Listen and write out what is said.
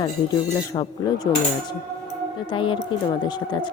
আর ভিডিওগুলো সবগুলো জমে আছে। তো তাই আর কি তোমাদের সাথে আজকে।